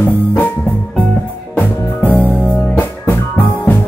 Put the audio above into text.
(no speech)